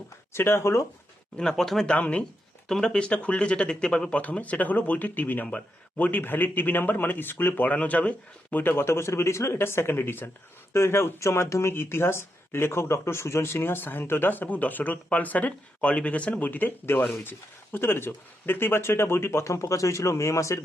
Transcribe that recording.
সেটা হলো, না প্রথমে দাম নেই, তোমরা পেজটা খুললে যেটা দেখতে পাবে প্রথমে সেটা হলো বইটির টিভি নাম্বার। বইটি valid TV number, মানে স্কুলে পড়ানো যাবে। বইটা গত বছর বেরিয়েছিল, এটা সেকেন্ড এডিশন। তো এটা উচ্চ মাধ্যমিক ইতিহাস, লেখক ডক্টর সুজন সিনহা, সায়ন্ত দাস এবং দশরথ পাল স্যারের কোয়ালিফিকেশন বইটিতে দেওয়া রয়েছে, বুঝতে পেরেছো? দেখতেই পাচ্ছ এটা বইটি প্রথম প্রকাশ হয়েছিল মে মাসের।